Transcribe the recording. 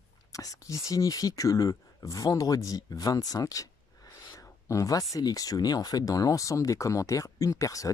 Ce qui signifie que le vendredi 25, on va sélectionner en fait dans l'ensemble des commentaires une personne.